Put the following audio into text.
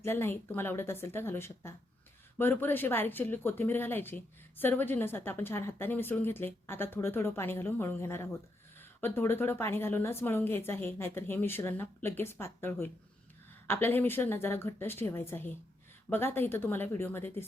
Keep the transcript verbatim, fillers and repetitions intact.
नाही, तुम्हाला आवडत असेल तर घालू शकता. भरपूर अशी बारीक चिरली कोथिंबीर घालायची. सर्व जिन्नस आता आपण छान हाताने मिसळून घेतले. आता थोडं थोडं पाणी घालून मळून घेणार आहोत. पण थोडं थोडं पाणी घालूनच मळून घ्यायचं आहे, नाहीतर हे मिश्रण ना लगेच पातळ होईल. आपल्याला हे मिश्रण ना जरा घट्टच ठेवायचं आहे. बघा आता इथं तुम्हाला व्हिडिओमध्ये दिसत.